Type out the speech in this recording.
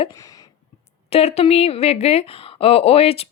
तर तुम्ही वेगळे OH.